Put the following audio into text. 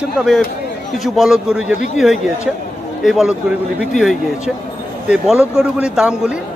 তবে কিছু বলদ গরু যে বিক্রি হয়ে গিয়েছে, এই বলদ গরুগুলি বিক্রি হয়ে গিয়েছে। তো এই বলদ গরুগুলির দামগুলি।